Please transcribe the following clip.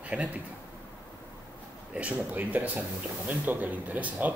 Genética. Eso me puede interesar en otro momento, que le interese a otro.